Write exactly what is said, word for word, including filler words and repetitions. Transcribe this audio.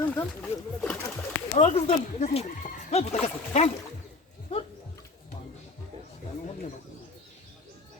আর কিছু দেন, গেছে। এই, গেছে, যান।